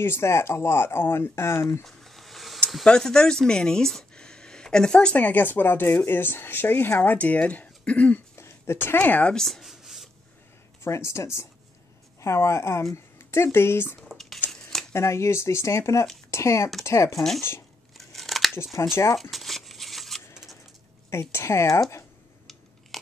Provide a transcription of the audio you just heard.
Use that a lot on both of those minis. And the first thing I guess what I'll do is show you how I did the tabs. For instance, how I did these. And I used the Stampin' Up! Tab Punch. Just punch out a tab.